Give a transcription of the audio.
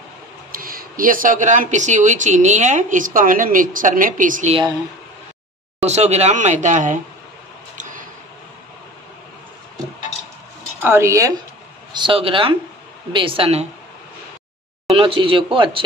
ये 100 ग्राम पिसी हुई चीनी है, इसको हमने मिक्सर में पीस लिया है। 200 ग्राम मैदा है और ये 100 ग्राम बेसन है। दोनों चीज़ों को अच्छे।